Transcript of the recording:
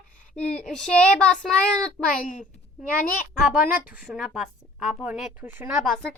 Şeye basmayı unutmayın. Yani abone tuşuna basın. Abone tuşuna basın.